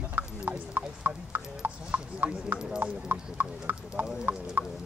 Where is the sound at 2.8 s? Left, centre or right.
Right.